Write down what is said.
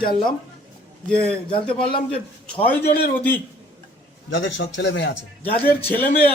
জানতে পারলাম যে 6 জনের অধিক যাদের সব ছেলে মেয়ে আছে, যাদের ছেলে মেয়ে।